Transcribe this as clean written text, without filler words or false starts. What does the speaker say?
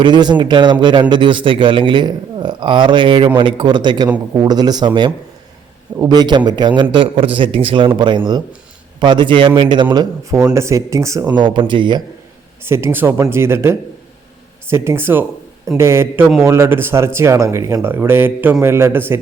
ഒരു ദിവസം കിട്ടുകയാണെങ്കിൽ നമുക്ക് 2 ദിവസത്തേക്കോ അല്ലെങ്കിൽ 6-7 മണിക്കൂറത്തേക്കോ നമുക്ക് കൂടുതൽ സമയം ഉപയോഗിക്കാൻ പറ്റും. അങ്ങനത്തെ കുറച്ച് സെറ്റിങ്സുകളാണ് പറയുന്നത്. അപ്പോൾ അത് ചെയ്യാൻ വേണ്ടി നമ്മൾ ഫോണിന്റെ സെറ്റിങ്സ് ഒന്ന് ഓപ്പൺ ചെയ്യുക. സെറ്റിങ്സ് ഓപ്പൺ ചെയ്തിട്ട് സെറ്റിങ്സിന്റെ ഏറ്റവും മുകളിലായിട്ടൊരു സെർച്ച് കാണാൻ കഴിയും, കണ്ടോ? ഇവിടെ ഏറ്റവും മുകളിലായിട്ട്.